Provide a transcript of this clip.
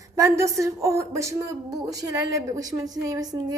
Ben de sırf o başımı bu şeylerle başımın etine yemesin diye.